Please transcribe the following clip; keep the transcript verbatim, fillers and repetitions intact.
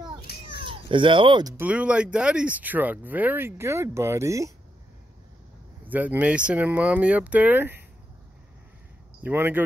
Is that, oh, it's blue like Daddy's truck. Very good, buddy. Is that Mason and Mommy up there? You want to go?